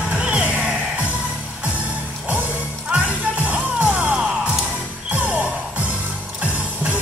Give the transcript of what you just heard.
ありがとう。